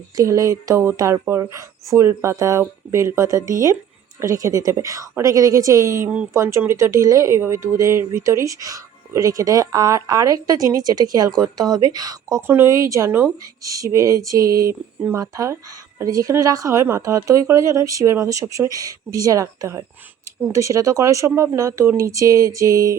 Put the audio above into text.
ঢেলে তো তারপর ফুল পাতা, বেলপাতা দিয়ে রেখে দিতে হবে। অনেকে দেখেছি এই পঞ্চামৃত ঢেলে এইভাবে দুধের ভিতরেই রেখে দেয়। আর আরেকটা জিনিস যেটা খেয়াল করতে হবে, কখনোই যেন শিবের যে মাথা, মানে যেখানে রাখা হয় মাথা তো করা যায় না, শিবের মাথা সবসময় ভিজা রাখতে হয়, কিন্তু সেটা তো করা সম্ভব না। তো নিচে যে।